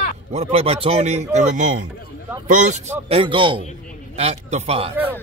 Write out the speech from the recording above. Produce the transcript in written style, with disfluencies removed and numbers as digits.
What a play by Tony and Ramon. First and goal at the 5.